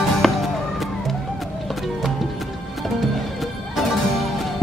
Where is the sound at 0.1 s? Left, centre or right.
Centre.